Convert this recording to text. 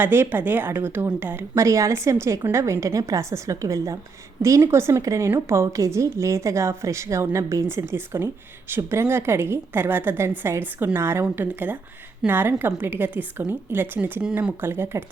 పదే పదే అడుగుతూ ఉంటారు. మరి ఆలస్యం చేయకుండా వెంటనే ప్రాసెస్లోకి వెళ్దాం. దీనికోసం ఇక్కడ నేను పావు కేజీ లేతగా ఫ్రెష్గా ఉన్న బీన్స్ని తీసుకొని శుభ్రంగా కడిగి తర్వాత దాని సైడ్స్కు నార ఉంటుంది కదా, నారని కంప్లీట్గా తీసుకొని ఇలా చిన్న చిన్న ముక్కలుగా కట్.